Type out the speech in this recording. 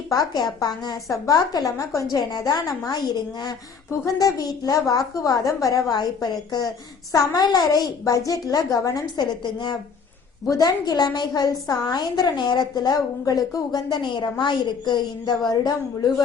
கேட்பாங்க. செவ்வாய்க்கிழமை கொஞ்சம் நிதானமா இருங்க. புகுந்த வீட்டில் வாக்குவாதம் வர வாய்ப்பு இருக்கு. சமையலறை பட்ஜெட்ல கவனம் செலுத்துங்க. புதன்கிழமைகள் சாயந்தர நேரத்துல உங்களுக்கு உகந்த நேரமா இருக்கு. இந்த வருடம் முழுவதும்.